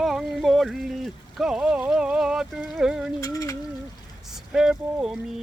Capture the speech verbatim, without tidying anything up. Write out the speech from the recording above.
멀리 가더니 새봄이.